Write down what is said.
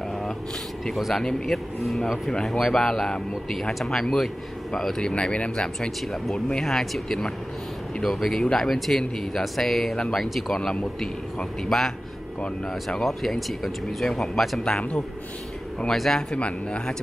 Thì có giá niêm yết phiên bản 2023 là 1 tỷ 220 và ở thời điểm này bên em giảm cho anh chị là 42 triệu tiền mặt. Thì đối với cái ưu đãi bên trên thì giá xe lăn bánh chỉ còn là 1 tỷ, khoảng tỷ 3. Còn trả góp thì anh chị cần chuẩn bị cho em khoảng 380 thôi. Còn ngoài ra phiên bản